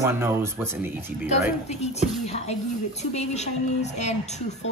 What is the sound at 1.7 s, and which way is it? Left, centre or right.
A woman's voice, left.